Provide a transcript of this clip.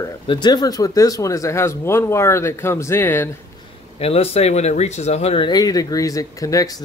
The difference with this one is it has one wire that comes in, and let's say when it reaches 180 degrees, it connects